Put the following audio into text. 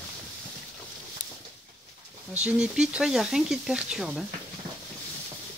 Génépi, toi, il n'y a rien qui te perturbe. Hein.